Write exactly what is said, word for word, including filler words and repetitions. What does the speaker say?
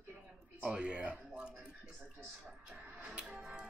Oh yeah. Woman is a disruptor.